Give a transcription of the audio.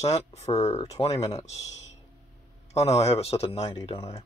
For 20 minutes. Oh no, I have it set to 90, don't I?